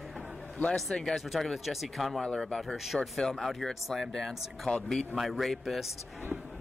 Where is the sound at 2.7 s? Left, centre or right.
Centre.